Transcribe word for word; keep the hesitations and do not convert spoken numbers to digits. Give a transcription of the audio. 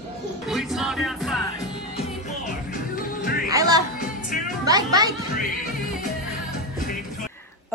We slow down five, four, three, Isla, two, bike, bike. Three.